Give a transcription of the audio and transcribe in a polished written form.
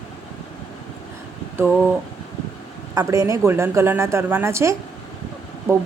તો આપણે એને ગોલ્ડન કલરના તળવાના છે. બહુ.